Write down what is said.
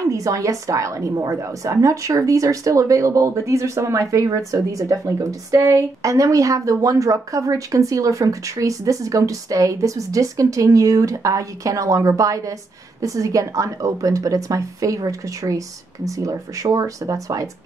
These on YesStyle anymore though, so I'm not sure if these are still available, but these are some of my favorites, so these are definitely going to stay. And then we have the One Drop Coverage Concealer from Catrice. This is going to stay. This was discontinued. You can no longer buy this. This is again unopened, but it's my favorite Catrice concealer for sure, so that's why it's